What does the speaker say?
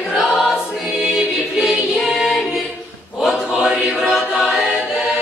Прекрасный Вифлееме, отвори врата.